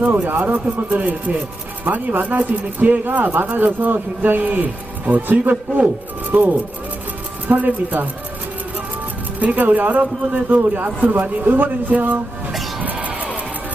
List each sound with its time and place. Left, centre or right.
0.1 s speech: right
9.4 s speech: right
12.8 s music: right